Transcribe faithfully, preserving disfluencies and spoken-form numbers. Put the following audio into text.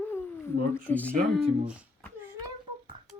Bak şimdi güzel mi Timur?